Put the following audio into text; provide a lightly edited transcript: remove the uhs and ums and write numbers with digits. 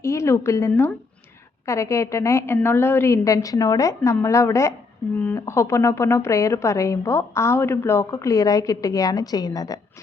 ഈ ലൂപ്പിൽ നിന്നും കരകയറ്റണേ എന്നുള്ള ഒരു ഇൻറ്റൻഷനോടെ നമ്മളവിടെ ഹോപ്പോനോപ്പോനോ പ്രെയർ പറയുമ്പോൾ ആ ഒരു ബ്ലോക്ക് ക്ലിയറായി കിട്ടുകയാണ് ചെയ്യുന്നത്.